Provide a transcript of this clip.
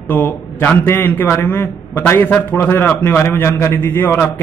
तो जानते हैं इनके बारे में। बताइए सर, थोड़ा सा जरा अपने बारे में जानकारी दीजिए और आप।